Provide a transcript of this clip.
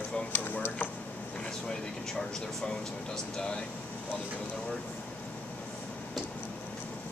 Phone for work, and this way they can charge their phone so it doesn't die while they're doing their work.